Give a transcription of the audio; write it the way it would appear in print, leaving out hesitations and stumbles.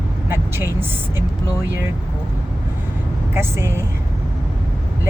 Nag-change employer ko. Kasi.